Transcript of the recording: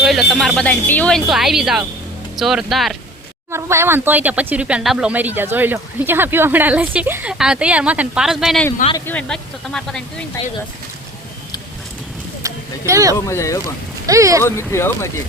જોઈ લો, તમારે બધાને પીવું હોય ને તો આવી જાઓ, જોરદાર. મારા પપ્પા એવા ને તોય ત્યાં 25 રૂપિયાનો ડાબલો મરી જાય. જોઈ લો, ક્યાં પીવા મળ્યા લસ્સી. આ તૈયાર માથે ને પારસભાઈ ને મારે પીવાય ને બાકી તો તમારે બધાને પીવી ને તો આવી જાવ. બહુ મજા આવી પણ. બહુ મીઠી, બહુ મજા.